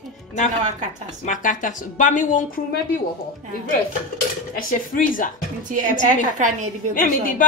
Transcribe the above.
Na wakata so. Makata so. Ba mi wɔ nkuruma bi wɔ hɔ. Me werɛ fi. Ɛhyɛ freezer. Nti ɛyɛ kakra na yɛde bɛgu so. Mede ba.